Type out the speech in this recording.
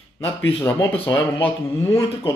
Na pista, tá bom, pessoal? É uma moto muito econômica.